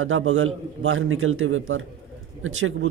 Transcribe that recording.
आधा बगल बाहर निकलते हुए पर अच्छे कबूतर।